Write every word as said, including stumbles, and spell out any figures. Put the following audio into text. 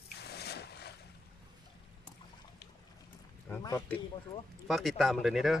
ฝากติด ฝากติดตามมันเดี๋ยวนี้เด้อ